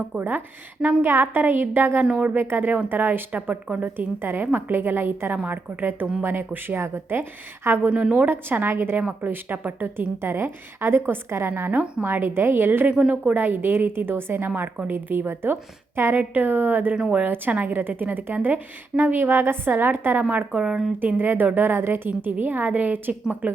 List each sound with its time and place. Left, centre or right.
0.2 s a woman's voice: right
2.0 s a woman's voice: right
2.3 s a woman's voice: right
7.9 s a woman's voice: centre
8.3 s a woman's voice: right
9.0 s a woman's voice: right
11.7 s a woman's voice: right
12.0 s a woman's voice: right
12.8 s a woman's voice: right
13.3 s a woman's voice: right
16.9 s a woman's voice: centre
17.2 s a woman's voice: right
20.5 s a woman's voice: centre
21.2 s a woman's voice: right